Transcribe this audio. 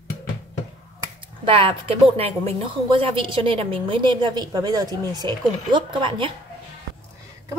Và cái bột này của mình nó không có gia vị cho nên là mình mới nêm gia vị. Và bây giờ thì mình sẽ cùng ướp các bạn nhé. Các